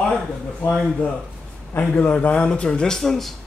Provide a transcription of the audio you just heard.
That define the angular diameter distance.